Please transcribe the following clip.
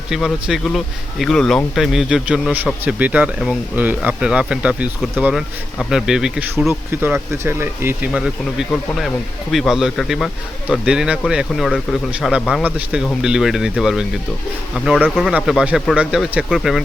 Trimmer হচ্ছে এগুলো long time ইউজের জন্য সবচেয়ে বেটার এবং আপনি rough and tough use করতে পারবেন। আপনার বেবিকে সুরক্ষিত রাখতে চাইলে এই ট্রিমারের কোনো বিকল্প নয় এবং খুবই ভালো একটা ট্রিমার। তো দেরি না করে এখনই অর্ডার করে ফেলুন, সারা বাংলাদেশ থেকে হোম ডেলিভারিটা নিতে পারবেন। কিন্তু আপনি অর্ডার করবেন, আপনার বাসায় প্রোডাক্ট যাবে, চেক করে পেমেন্ট।